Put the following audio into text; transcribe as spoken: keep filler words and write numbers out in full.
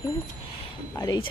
আর এই।